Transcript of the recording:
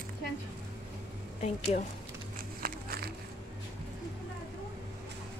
Thank you.